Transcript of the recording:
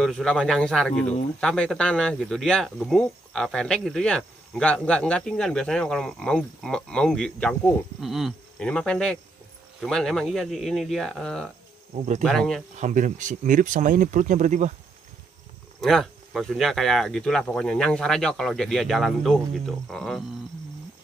Sudah mah nyangsar gitu, sampai ke tanah gitu. Dia gemuk, pendek gitu ya. Nggak tinggal biasanya kalau mau jangkung. Ini mah pendek. Cuman emang iya ini dia Oh, berarti barangnya. Hampir mirip sama ini perutnya berarti, Bah. Ya, maksudnya kayak gitulah pokoknya nyangsar aja kalau dia jalan tuh gitu. Heeh.